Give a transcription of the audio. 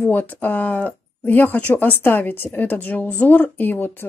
Вот, я хочу оставить этот же узор и вот